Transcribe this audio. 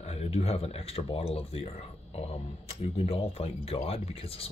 I do have an extra bottle of the Uigeadail, thank God, because this